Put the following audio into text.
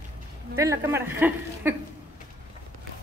Ten la cámara.